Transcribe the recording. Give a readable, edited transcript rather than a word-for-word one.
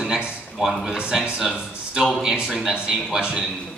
The next one with a sense of still answering that same question.